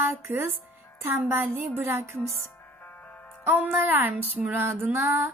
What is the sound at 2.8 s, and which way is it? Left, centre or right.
Music, left.